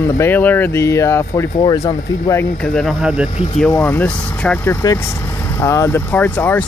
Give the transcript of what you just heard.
The baler, the 44 is on the feed wagon because I don't have the PTO on this tractor fixed. The parts are